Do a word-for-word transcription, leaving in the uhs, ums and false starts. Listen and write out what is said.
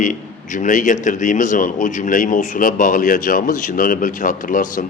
Cümleyi getirdiğimiz zaman o cümleyi mevsula bağlayacağımız için daha önce belki hatırlarsın.